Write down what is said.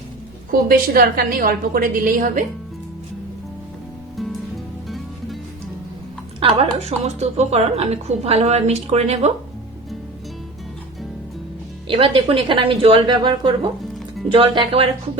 খুব বেশি দরকার নেই, অল্প করে দিলেই হবে। আবারও সমস্ত উপকরণ আমি খুব ভালোভাবে মিক্সড করে নেব। এবার দেখুন, এখানে আমি জল ব্যবহার করব। জলটা একেবারে খুব